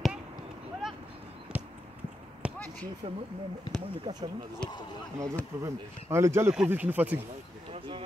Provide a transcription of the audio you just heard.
Tu fais moins de casque, non? On a d'autres problèmes. On a déjà le Covid qui nous fatigue.